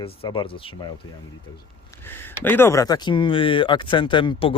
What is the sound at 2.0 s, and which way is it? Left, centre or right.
Speech, centre.